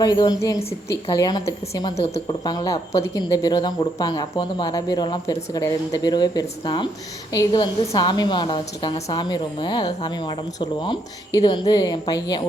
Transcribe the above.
இது வந்து எங்கள் சித்தி கல்யாணத்துக்கு சீமந்தத்துக்கு கொடுப்பாங்கள்ல, அப்போதைக்கு இந்த பீரோ தான் கொடுப்பாங்க. அப்போ வந்து மர பீரோலாம் பெருசு கிடையாது, இந்த பீரோவே பெருசு தான். இது வந்து சாமி மாடம் வச்சுருக்காங்க, சாமி ரூமு, அதை சாமி மாடம்னு சொல்லுவோம். இது வந்து என் பையன்.